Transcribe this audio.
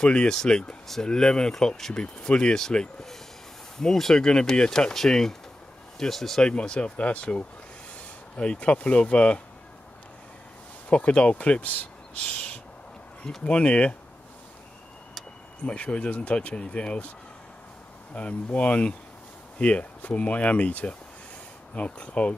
Fully asleep. So 11 o'clock should be fully asleep. I'm also going to be attaching, just to save myself the hassle, a couple of crocodile clips, one here, make sure it doesn't touch anything else, and one here for my ammeter. I'll